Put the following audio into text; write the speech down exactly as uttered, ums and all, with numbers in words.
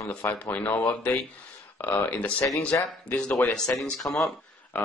From the five point oh update. Uh, in the settings app, this is the way the settings come up.